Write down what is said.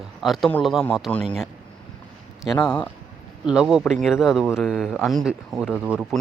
அர்த்தமுள்ளதாக மாற்றணும் நீங்கள். ஏன்னா லவ் அப்படிங்கிறது அது ஒரு அன்பு, அது ஒரு.